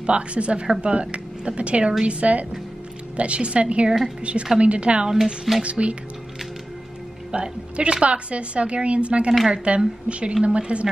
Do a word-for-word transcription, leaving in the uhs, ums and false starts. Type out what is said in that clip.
Boxes of her book, The Potato Reset, that she sent here because she's coming to town this next week. But they're just boxes, so Garion's not gonna hurt them. I'm shooting them with his Nerf.